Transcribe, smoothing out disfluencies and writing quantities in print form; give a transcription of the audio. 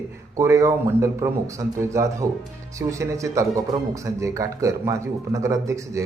कोरेगाव मंडल प्रमुख संतोष जाधव, शिवसेनेचे तालुका प्रमुख संजय काटकर, माजी उपनगराध्यक्ष जय.